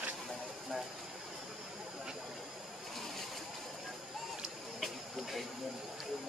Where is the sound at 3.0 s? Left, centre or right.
Centre.